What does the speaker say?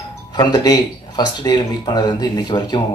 From the day first டேயில் meet பண்ணது வந்து இன்றைக்கி வரைக்கும்.